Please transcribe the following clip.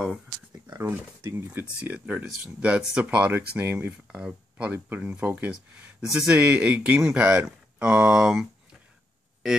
I don't think you could see it. There it is. That's the product's name. If I probably put it in focus. This is a gaming pad.